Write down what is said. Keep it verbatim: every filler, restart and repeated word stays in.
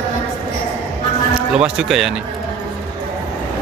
Luas juga ya nih.